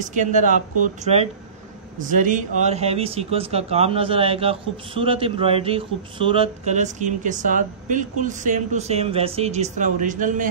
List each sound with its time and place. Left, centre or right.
0.0 s speech: right